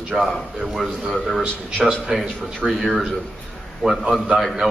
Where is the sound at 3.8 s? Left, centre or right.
Centre.